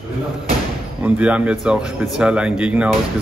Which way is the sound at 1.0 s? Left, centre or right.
Centre.